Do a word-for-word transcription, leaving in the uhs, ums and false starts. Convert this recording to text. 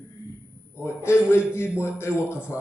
O e eua iki mo e eua kafa.